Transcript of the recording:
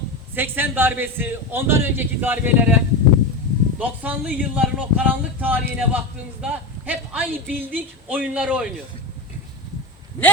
80 darbesi, ondan önceki darbelere, 90'lı yılların o karanlık tarihine baktığımızda hep aynı bildik oyunları oynuyor. Ne?